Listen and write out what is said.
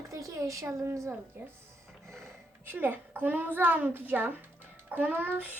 Buradaki eşyalarımızı alacağız. Şimdi konumuzu anlatacağım. Konumuz